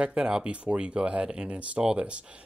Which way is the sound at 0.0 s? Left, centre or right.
Right.